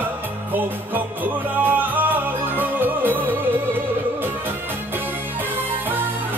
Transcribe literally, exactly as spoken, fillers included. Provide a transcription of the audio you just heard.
空空食らう。